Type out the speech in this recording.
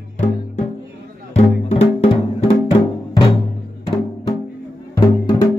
(no speech)